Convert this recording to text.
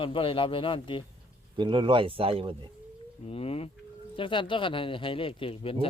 บ่ได้หลับได้นอนติ เป็นร้อยๆ สายอยู่บัดนี้ จังซั่นต้องคันให้เลขถืกเป็น